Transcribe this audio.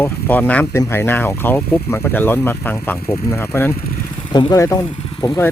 พอน้ำเต็มไหนาของเขาปุ๊บมันก็จะล้นมาทางฝั่งผมนะครับ เพราะฉะนั้น ผมก็เลย